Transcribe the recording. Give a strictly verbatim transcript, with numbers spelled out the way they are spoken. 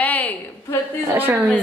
Hey, put these ornaments.